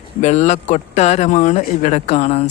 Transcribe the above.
വെള്ളക്കൊട്ടാരമാണ് ഇവിടെ കാണാൻ.